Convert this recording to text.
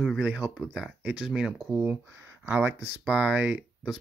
Really helped with that. It just made him cool. I like the spy.